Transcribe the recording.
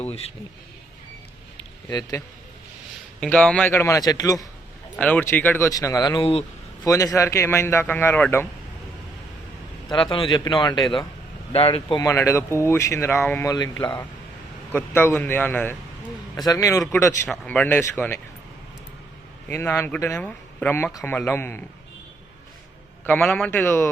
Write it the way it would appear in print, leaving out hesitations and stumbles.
పూసినాయి. ఇదైతే ఇంకా అమ్మ ఇక్కడ మన చెట్లు అలా కూడా చీకటికి వచ్చినాం కదా, నువ్వు ఫోన్ చేసేసరికి ఏమైందా కంగారు పడ్డాం. తర్వాత నువ్వు చెప్పినావు అంటే ఏదో డాడీకి పొమ్మన్నాడు, ఏదో పువ్వు పూసింది రామమ్మ వాళ్ళ ఇంట్లో కొత్తగా ఉంది అన్నది. సరికి నేను ఉరుక్కుంటూ వచ్చిన బండి వేసుకొని. ఏందా అనుకుంటేనేమో బ్రహ్మ కమలం, కమలం అంటే ఏదో.